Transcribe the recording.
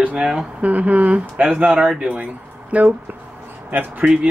Now. Mm-hmm. That is not our doing. Nope. That's previous.